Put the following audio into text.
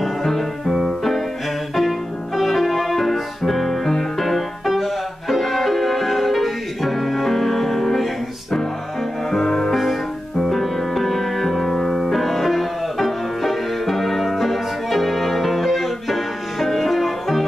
And in our hearts, the happy ending starts. What a lovely world this world would be.